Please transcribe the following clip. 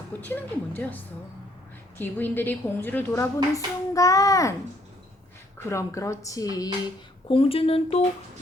자꾸 튀는 게 문제였어. 귀부인들이 공주를 돌아보는 순간, 그럼 그렇지. 공주는 또